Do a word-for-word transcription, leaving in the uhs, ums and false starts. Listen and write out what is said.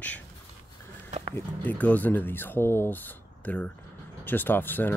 It, it goes into these holes that are just off center.